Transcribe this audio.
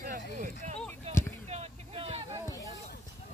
Keep going, keep going, keep going.